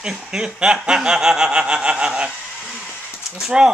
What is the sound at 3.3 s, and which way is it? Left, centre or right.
Speech, centre.